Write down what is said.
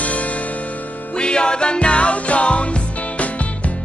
We are the Now Tones.